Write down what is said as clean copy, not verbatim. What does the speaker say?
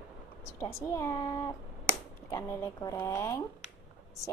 Sudah siap. Ikan lele goreng.